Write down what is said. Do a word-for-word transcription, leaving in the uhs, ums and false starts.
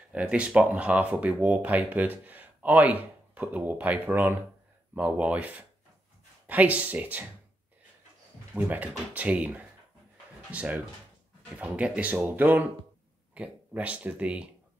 Uh, this bottom half will be wallpapered. I put the wallpaper on, my wife pastes it. We make a good team. So if I can get this all done, get the rest of the